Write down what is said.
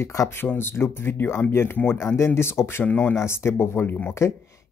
Captions, loop video, ambient mode, and then this option known as stable volume, okay?